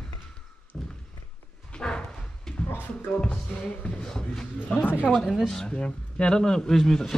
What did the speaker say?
Oh, for God's sake. I don't think I went in this room. Yeah, I don't know who's moved that.